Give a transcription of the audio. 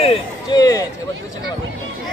Change. এবার দুই।